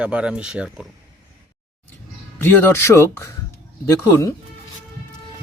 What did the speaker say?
আবার আমি শেয়ার করব। প্রিয় দর্শক, দেখুন।